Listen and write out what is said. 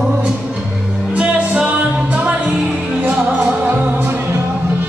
De Santa María.